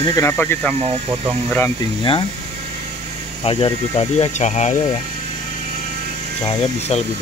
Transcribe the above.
Ini kenapa kita mau potong rantingnya, agar itu tadi ya, cahaya ya, cahaya bisa lebih.